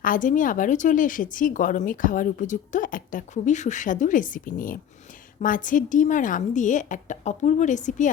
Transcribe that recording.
আজ আমি আবারও চলে এসেছি গরমে খাওয়ার উপযুক্ত একটা খুবই সুস্বাদু রেসিপি নিয়ে। মাছের ডিম আর আম দিয়ে একটা অপূর্ব রেসিপি।